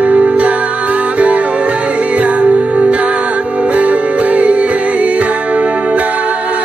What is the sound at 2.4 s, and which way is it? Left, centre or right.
Music, right.